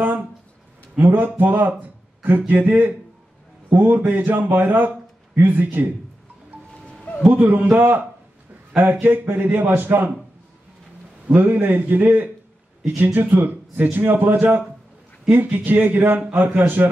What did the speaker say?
Murat Polat 47, Uğur Beycan Bayrak 102. Bu durumda erkek belediye başkanlığı ile ilgili ikinci tur seçim yapılacak. İlk ikiye giren arkadaşlar.